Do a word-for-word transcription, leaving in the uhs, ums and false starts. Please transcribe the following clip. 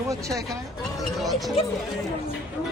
হচ্ছে এখানে দেখতে পাচ্ছেন।